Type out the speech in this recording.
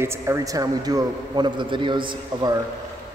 Every time we do one of the videos of our